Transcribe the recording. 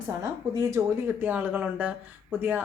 ആണ്. പുതിയ ജോലി കിട്ടിയ ആളുകളുണ്ട്, പുതിയ